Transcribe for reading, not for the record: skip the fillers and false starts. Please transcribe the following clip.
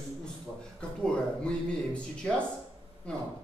Искусство, которое мы имеем сейчас,